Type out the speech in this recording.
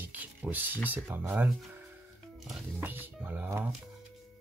Aussi, c'est pas mal. Voilà, les musiques, voilà.